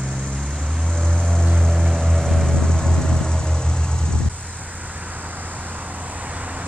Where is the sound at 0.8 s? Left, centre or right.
Centre.